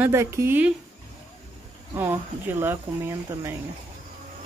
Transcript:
Aqui, ó, de lá comendo também, ó.